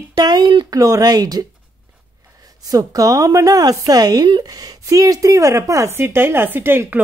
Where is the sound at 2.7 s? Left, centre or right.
Right.